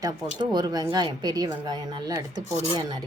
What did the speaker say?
போட்டு ஒரு வெங்காயம், பெரிய வெங்காயம் நல்லா எடுத்து பொடியாக நறுக்கி.